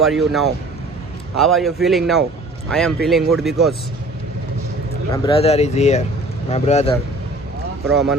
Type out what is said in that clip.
Are you now? How are you feeling now? I am feeling good because my brother is here. My brother from.